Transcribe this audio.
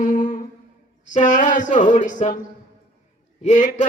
शाळा सोडी सम एक।